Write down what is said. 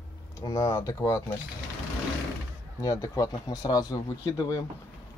На адекватность. Неадекватных мы сразу выкидываем.